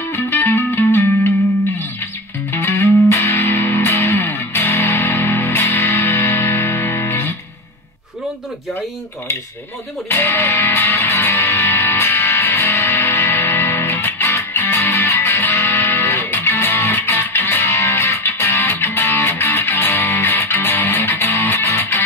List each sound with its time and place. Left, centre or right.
0.1 s music: left
2.5 s music: left
10.0 s speech: left
10.7 s music: left
13.3 s music: left
15.5 s music: left
15.8 s music: left
17.6 s music: left
18.2 s music: left